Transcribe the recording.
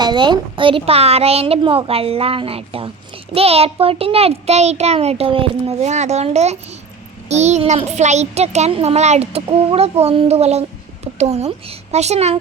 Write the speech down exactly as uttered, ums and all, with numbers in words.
അത് ഒരു പാറേന്റെ മുകളിലാണ് കേട്ടോ. ഇത് എയർപോർട്ടിന്റെ അടുത്തായിട്ടാണ് കേട്ടോ വരുന്നത്. അതുകൊണ്ട് ഈ ഫ്ലൈറ്റൊക്കെ നമ്മൾ അടുത്ത് കൂടെ പോകുന്നത് പോലെ തോന്നും. പക്ഷെ.